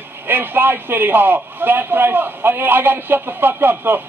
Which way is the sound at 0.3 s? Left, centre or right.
Right.